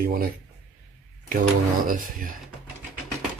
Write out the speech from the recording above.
You want to go along like this here.